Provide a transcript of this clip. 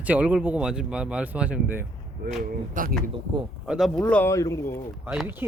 제 얼굴 보고 말씀하시면 돼요. 왜요? 딱 이렇게 놓고. 아, 나 몰라 이런 거. 아, 이렇게.